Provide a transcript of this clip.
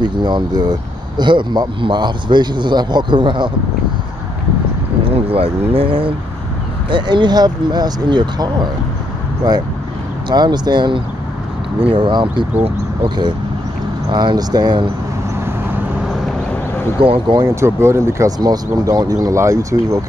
Speaking on the my observations as I walk around, I was like, man, and you have a mask in your car. Like, I understand when you're around people, okay, I understand you're going into a building because most of them don't even allow you to.